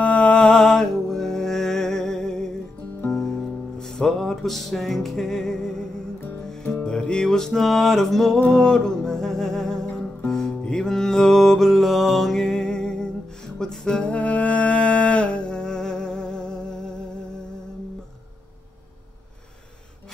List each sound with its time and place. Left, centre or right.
0.0 s mantra: centre
3.7 s music: centre